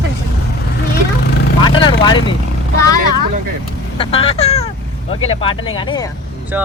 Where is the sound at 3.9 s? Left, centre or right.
Centre.